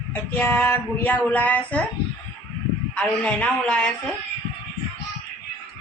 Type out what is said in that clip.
এতিয়া গুড়িয়া ওলাই আছে আৰু নেনা ওলাই আছে।